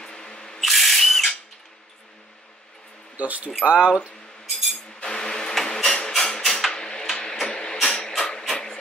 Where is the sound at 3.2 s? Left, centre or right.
Right.